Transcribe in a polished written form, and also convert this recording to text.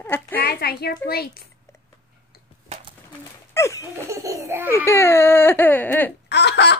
Guys, I hear plates. Oh.